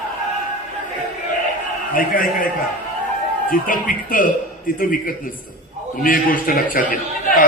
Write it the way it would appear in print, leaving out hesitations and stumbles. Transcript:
ऐका, ऐका, ऐका. जिथं पिकतं तिथं विकत नसतं. तुम्ही एक गोष्ट लक्षात घ्या.